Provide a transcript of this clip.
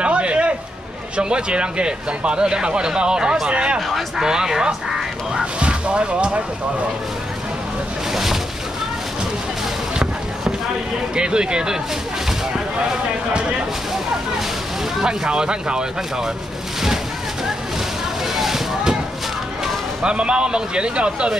人客，上尾一个人客，200到200块，200块，200。无啊无啊。大无啊，歹势大无。鸡腿鸡腿，炭烤的炭烤的炭烤的。来，妈妈，我问一下，恁敢有做？